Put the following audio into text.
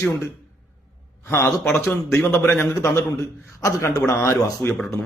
അത് പടച്ചോൻ ദൈവം തമ്പുരാൻ ഞങ്ങൾക്ക് തന്നിട്ടുണ്ട്. അത് കണ്ടുവിടെ ആരും അസൂയപ്പെട്ടിട്ടുണ്ട്.